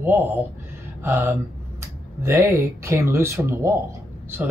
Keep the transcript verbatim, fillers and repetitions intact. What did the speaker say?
Wall, um, they came loose from the wall. So.